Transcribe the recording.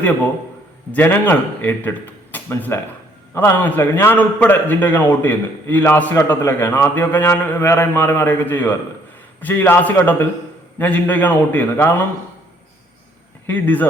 എത്തിയപ്പോൾ ജനങ്ങൾ ഏറ്റെടുത്തു. മനസ്സിലായോ? അതാണ് മനസ്സിലാക്കുക. ഞാൻ ഉൾപ്പെടെ ജിന്റോയ്ക്കാണ് വോട്ട് ചെയ്യുന്നത് ഈ ലാസ്റ്റ് ഘട്ടത്തിലൊക്കെയാണ്. ആദ്യമൊക്കെ ഞാൻ വേറെ മാറി മാറിയൊക്കെ ചെയ്യുമായിരുന്നു. പക്ഷേ ഈ ലാസ്റ്റ് ഘട്ടത്തിൽ ഞാൻ ജിന്റോയ്ക്കാണ് വോട്ട് ചെയ്യുന്നത്. കാരണം he deserve.